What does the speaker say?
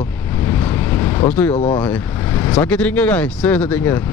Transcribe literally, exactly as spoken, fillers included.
Lepas tu, ya Allah eh. Sakit telinga guys. Saya sakit telinga.